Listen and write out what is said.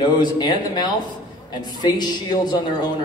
Nose and the mouth, and face shields on their own.